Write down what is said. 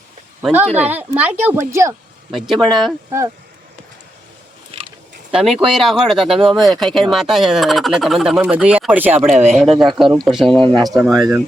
Manchurian. મારે કેવું ભજીયો. ભજીયા બનાવે. હા. તમે કોઈ રાખો ને તો તમે અમે ખાઈ ખાઈ માતા છે એટલે તમને બધું યાદ પડશે આપણે હવે. હેડો, ત્યાં કરવું પડશે અમારે નાસ્તાનું આયોજન.